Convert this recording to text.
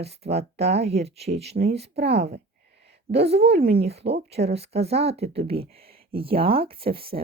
Та гірчичної справи. Дозволь мені, хлопче, розказати тобі, як це все.